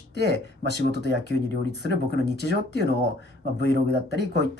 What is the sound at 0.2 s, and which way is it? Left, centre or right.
Speech, left.